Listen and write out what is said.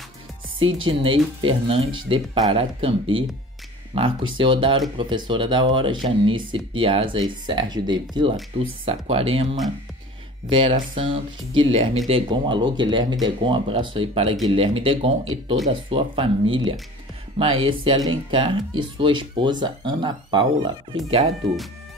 Sidney Fernandes de Paracambi, Marcos Ceodaro, professora da hora, Janice Piazza e Sérgio de Vilatu Saquarema, Vera Santos, Guilherme Degon, alô Guilherme Degon, abraço aí para Guilherme Degon e toda a sua família. Maese Alencar e sua esposa Ana Paula, obrigado.